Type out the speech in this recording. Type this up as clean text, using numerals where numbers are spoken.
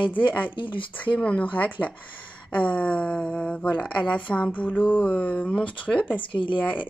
Aidé à illustrer mon oracle. Voilà, elle a fait un boulot monstrueux parce qu'il est